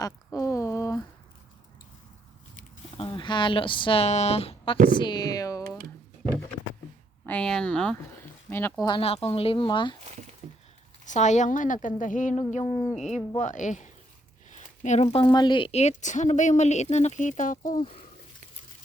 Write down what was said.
Ako. Ang halo sa paksiw. Ayan, oh. May nakuha na akong lima. Sayang nga, nagkandahinog yung iba eh. Meron pang maliit. Ano ba yung maliit na nakita ko?